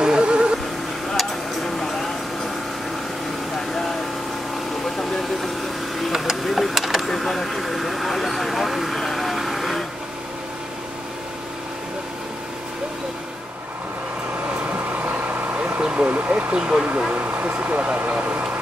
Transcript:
Esto es un bolillo bueno. Este sí que va a cargar.